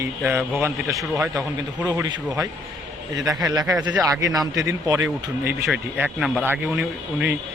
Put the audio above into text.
ভোগান্তিটা শুরু হয়, তখন কিন্তু হুড়োহুড়ি শুরু হয়। এই যে লেখা আছে যে আগে নামতে দিন পরে উঠুন, এই বিষয়টি এক নাম্বার। আগে উনি